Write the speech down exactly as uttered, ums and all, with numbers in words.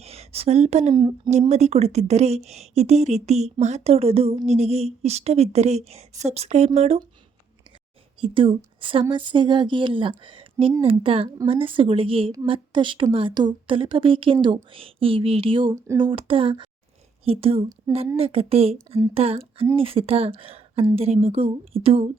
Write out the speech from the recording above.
ಸ್ವಲ್ಪ ನಮ್ ನೆಮ್ಮದಿ ಕೊಡುತ್ತಿದ್ದರೆ, ಇದೇ ರೀತಿ ಮಾತಾಡೋದು ನಿನಗೆ ಇಷ್ಟವಿದ್ದರೆ ಸಬ್ಸ್ಕ್ರೈಬ್ ಮಾಡು. ಇದು ಸಮಸ್ಯೆಗಾಗಿ ಅಲ್ಲ, ನಿನ್ನಂಥ ಮನಸ್ಸುಗಳಿಗೆ ಮತ್ತಷ್ಟು ಮಾತು ತಲುಪಬೇಕೆಂದು. ಈ ವಿಡಿಯೋ ನೋಡ್ತಾ ಇದು ನನ್ನ ಕತೆ ಅಂತ ಅನ್ನಿಸಿತಾ ಅಂದರೆ ಮಗು, ಇದು.